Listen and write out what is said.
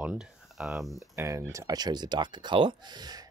And I chose a darker color.